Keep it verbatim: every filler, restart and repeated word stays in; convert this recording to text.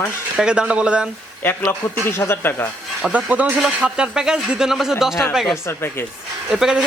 Package দামটা বলে দেন। এক লক্ষ তিরিশ হাজার টাকা। অর্থাৎ প্রথমে ছিল সাতটার প্যাকেজ, দ্বিতীয় নম্বর ছিল দশটার প্যাকেজ। হ্যাঁ, দশটার প্যাকেজ। এই প্যাকেজ।